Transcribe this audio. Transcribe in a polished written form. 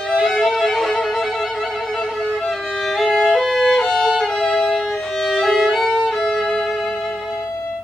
(no speech)